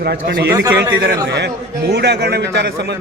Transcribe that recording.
ರಾಜಕಾರಣಿ ಏನಕ್ಕೆ ಹೇಳ್ತಿದ್ದಾರೆ ಅಂದ್ರೆ ಮೂಡಗಣ ವಿಚಾರ ಸಂಬಂಧ.